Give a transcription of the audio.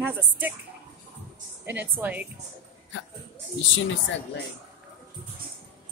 Has a stick, and it's like... You shouldn't have said leg.